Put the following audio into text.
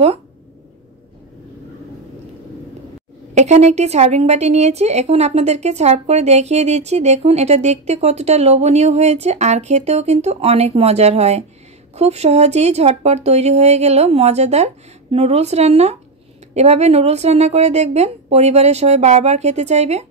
এখানে একটি সার্ভিং বাটি নিয়েছি, এখন আপনাদেরকে সার্ভ করে দেখিয়ে দিচ্ছি। দেখুন এটা দেখতে কতটা লোভনীয় হয়েছে আর খেতেও কিন্তু অনেক মজার হয়। খুব সহজেই ঝটপট তৈরি হয়ে গেল মজাদার নুডলস রান্না। এভাবে নুডলস রান্না করে দেখবেন পরিবারের সবাই বারবার খেতে চাইবে।